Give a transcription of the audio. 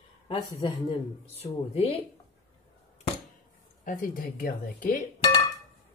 Ad t-dehnem s wudi. Ad t-id-heggiɣ daki.